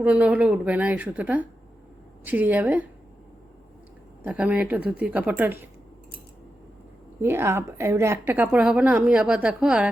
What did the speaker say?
পুরনো হলে উঠবে না, এই সুতোটা ছিঁড়ে যাবে। তাকে আমি একটা ধুতির কাপড়টা নিয়ে এবারে একটা কাপড় হবে না, আমি আবার দেখো আর।